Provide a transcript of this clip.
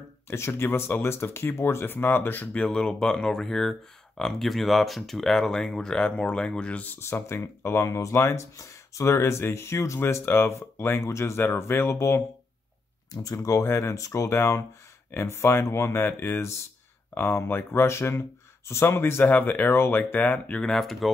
It should give us a list of keyboards. If not, there should be a little button over here giving you the option to add a language or add more languages, something along those lines. So there is a huge list of languages that are available. I'm just going to go ahead and scroll down and find one that is like Russian. So some of these that have the arrow like that, you're going to have to go